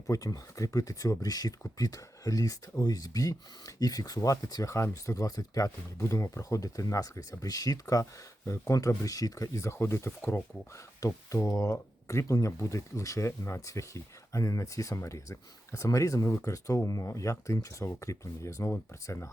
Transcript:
Потім кріпити цю обрешітку під ліст ОСБ і фіксувати цвяхами 125. Будемо проходити наскрізь обрешітка, контрабрешітка і заходити в крокву. Тобто кріплення буде лише на цвяхи, а не на ці саморізи. А саморізи ми використовуємо як тимчасове кріплення. Я знову про це нагадую.